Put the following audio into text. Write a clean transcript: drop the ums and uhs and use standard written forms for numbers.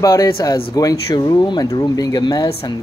About it as going to your room and the room being a mess and